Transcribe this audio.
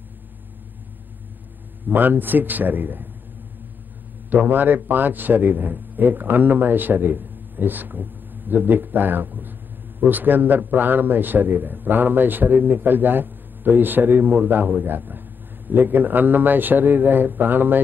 मानसिक शरीर है। तो हमारे पांच शरीर हैं। एक अन्नमय शरीर, इसको जो दिखता है आंखों से, उसके अंदर प्राणमय शरीर है। प्राणमय शरीर निकल जाए तो ये शरीर मुर्दा हो जाता है। लेकिन अन्नमय शरीर रहे, प्राणमय।